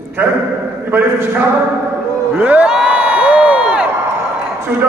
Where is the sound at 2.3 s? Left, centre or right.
Centre.